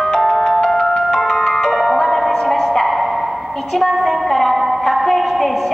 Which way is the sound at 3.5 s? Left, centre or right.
Centre.